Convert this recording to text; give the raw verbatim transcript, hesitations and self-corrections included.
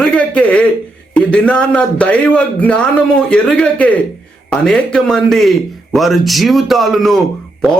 ఎరుగకే, ఈ దినాన దైవ జ్ఞానము ఎరుగకే అనేక మంది వారి జీవితాలను.